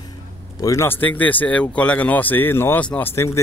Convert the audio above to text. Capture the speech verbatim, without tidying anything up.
Hoje nós temos que descer, o colega nosso aí, nós, nós temos que